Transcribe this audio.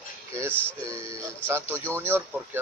Que es el Santo Junior, porque